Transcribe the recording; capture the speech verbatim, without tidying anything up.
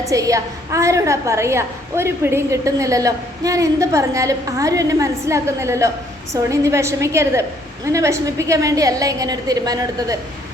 ചെയ്യുക? ആരോടാ പറയുക? ഒരു പിടിയും കിട്ടുന്നില്ലല്ലോ. ഞാൻ എന്ത് പറഞ്ഞാലും ആരും എന്നെ മനസ്സിലാക്കുന്നില്ലല്ലോ. സോണി, നീ വിഷമിക്കരുത്. നിന്നെ വിഷമിപ്പിക്കാൻ വേണ്ടിയല്ല ഇങ്ങനെ ഒരു തീരുമാനം എടുത്തത്.